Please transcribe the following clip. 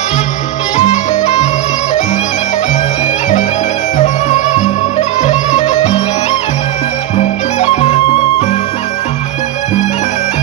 (no speech)